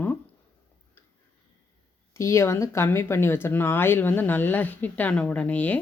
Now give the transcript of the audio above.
தீயை வந்து கம்மி பண்ணி வச்சிடணும். ஆயில் வந்து நல்லா ஹீட்டான உடனேயே.